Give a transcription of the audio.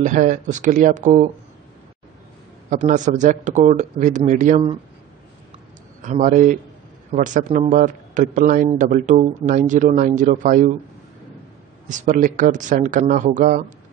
है, उसके लिए आपको अपना subject code with medium हमारे व्हाट्सएप नंबर 9992290905 इस पर लिखकर सेंड करना होगा।